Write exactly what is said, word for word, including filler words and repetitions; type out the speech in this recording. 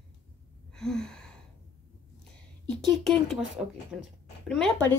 ¿Y qué creen que pasó? Ok, espérense. Primero aparece.